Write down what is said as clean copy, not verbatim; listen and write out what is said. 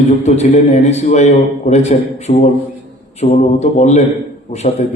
যুক্ত ছিলেন, এনএসইউআইও করেছেন। সুবলবাবু তো বললেন ওর সাথে।